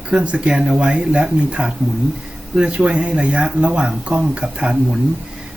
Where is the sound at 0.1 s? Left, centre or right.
Centre.